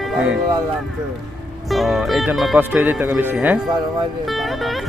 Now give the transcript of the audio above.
হ্যাঁ। ও, এই জন্য কষ্ট হয়ে যেত বেশি। হ্যাঁ।